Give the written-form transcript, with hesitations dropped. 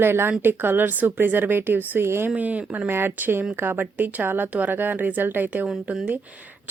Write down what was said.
ఎలాంటి colours, preservatives ఏమి మనం యాడ్ చేయం కాబట్టి చాలా త్వరగా రిజల్ట్ అయితే ఉంటుంది.